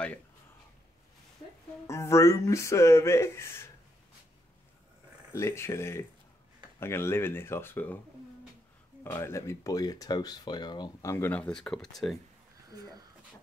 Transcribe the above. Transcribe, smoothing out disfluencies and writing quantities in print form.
Right. Room service. Literally. I'm going to live in this hospital. Alright, let me butter your toast for you all. I'm going to have this cup of tea. Yeah.